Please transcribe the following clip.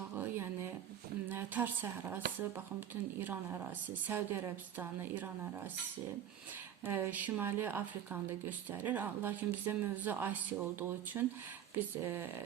Yəni Tar səhrası, baxın, bütün İran ərazisi, Səudiyyə Ərəbistanı, İran ərazisi, Şimali Afrikanı da göstərir. Lakin bizdə mövzu Asiya olduğu üçün biz